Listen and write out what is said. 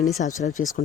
Subscribe చేసుకుంటే.